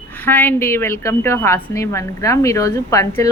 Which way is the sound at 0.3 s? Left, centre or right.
Centre.